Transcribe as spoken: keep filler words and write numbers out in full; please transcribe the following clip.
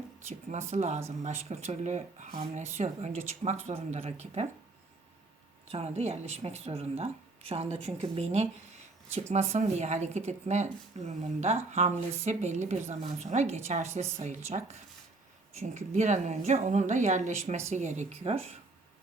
Çıkması lazım. Başka türlü hamlesi yok. Önce çıkmak zorunda rakibim. Sonra da yerleşmek zorunda. Şu anda çünkü beni çıkmasın diye hareket etme durumunda hamlesi belli bir zaman sonra geçersiz sayılacak. Çünkü bir an önce onun da yerleşmesi gerekiyor.